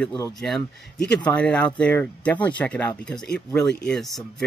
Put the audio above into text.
Little gem. If you can find it out there, definitely check it out because it really is some